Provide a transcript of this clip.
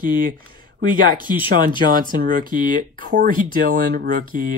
We got Keyshawn Johnson rookie, Corey Dillon rookie.